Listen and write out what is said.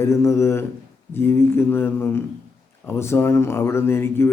വരുന്നത്, ജീവിക്കുന്നതെന്നും അവസാനം അവിടുന്ന് എനിക്ക്.